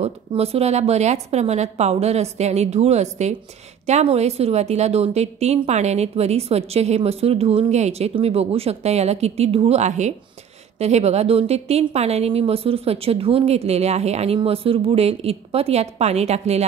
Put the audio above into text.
मसुराला बऱ्याच प्रमाणात पावडर असते आणि धूळ असते, त्यामुळे सुरुवातीला 2 ते 3 पाण्याने त्वरित स्वच्छ हे मसूर धुवून घ्यायचे. तुम्ही बघू शकता याला किती धूळ आहे. तर हे बघा, 2 ते 3 पाण्याने मी मसूर स्वच्छ धुवून घेतलेले आहे आणि मसूर बुडेल इतपत यात पाणी टाकलेलं.